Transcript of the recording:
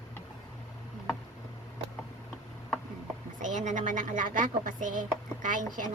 Masaya na naman ang alaga ko kasi kakain siya.